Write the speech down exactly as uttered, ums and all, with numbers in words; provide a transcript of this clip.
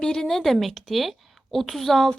biri ne demekti? otuz altı.